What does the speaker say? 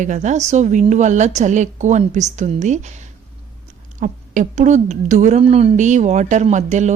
కదా, so wind వల్ల చలి ఎక్కువ అనిపిస్తుంది. ఎప్పుడు దూరం నుండి వాటర్ మధ్యలో.